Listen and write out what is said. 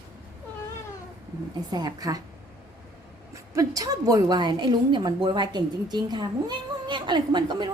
ไอ้แสบค่ะ มันชอบโวยวายนะไอ้ลุงเนี่ยมันโวยวายเก่งจริงๆค่ะงงแงงงแงงอะไรของมันก็ไม่รู้